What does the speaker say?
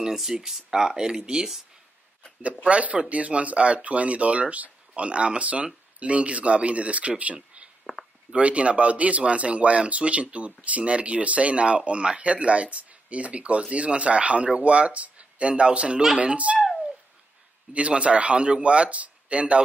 6 LEDs. The price for these ones are $20 on Amazon. Link is gonna be in the description. Great thing about these ones and why I'm switching to CinetiqUSA now on my headlights is because these ones are 100 watts, 10,000 lumens. These ones are 100 watts, 10,000